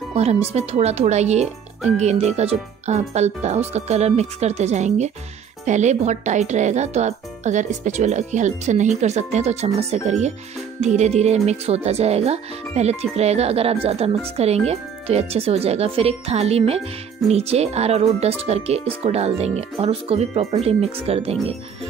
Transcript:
और हम इसमें थोड़ा थोड़ा ये गेंदे का जो पल्प था उसका कलर मिक्स करते जाएंगे। पहले बहुत टाइट रहेगा तो आप अगर स्पैचुला की हेल्प से नहीं कर सकते हैं तो चम्मच से करिए, धीरे धीरे मिक्स होता जाएगा। पहले थिक रहेगा, अगर आप ज़्यादा मिक्स करेंगे तो ये अच्छे से हो जाएगा। फिर एक थाली में नीचे अरारोट डस्ट करके इसको डाल देंगे और उसको भी प्रॉपरली मिक्स कर देंगे।